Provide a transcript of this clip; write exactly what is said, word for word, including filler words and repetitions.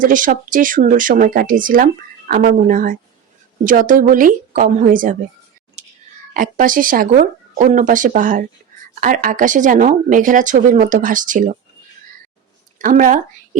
সবচেয়ে সুন্দর সময় কাটিয়েছিলাম আমার মনে হয়। যতই বলি কম হয়ে যাবে। এক পাশে সাগর, অন্য পাশে পাহাড়, আর আকাশে যেন মেঘেরা ছবির মতো ভাসছিল। আমরা।